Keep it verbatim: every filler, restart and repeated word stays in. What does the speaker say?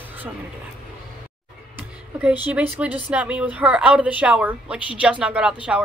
So I'm gonna do that. Okay, she basically just snapped me with her out of the shower. Like, she just now got out the shower.